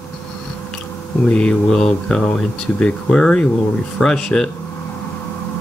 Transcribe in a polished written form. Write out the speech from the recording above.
We will go into BigQuery, we'll refresh it.